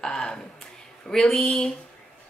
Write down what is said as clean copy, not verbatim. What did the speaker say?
really